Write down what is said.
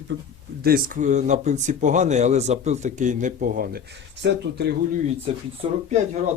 Диск на пилці поганий, але запил такий непоганий. Все тут регулюється під 45 градусів.